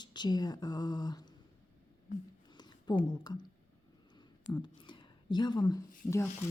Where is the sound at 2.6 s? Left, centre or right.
Centre.